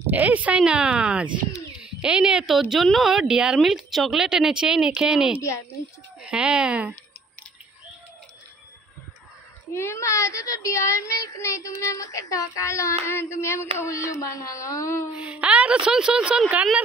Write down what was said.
এই সাইনাজ, এই নে তোর জন্য dairy milk chocolate এনেছি, এই নে খেয়ে নে। হ্যাঁ। মা, তো ডিয়ার মিল্ক নেই, তুমি আমাকে ঠকালো, তুমি আমাকে উল্লু বানালো। আরে শোন শোন শোন, কান্নার।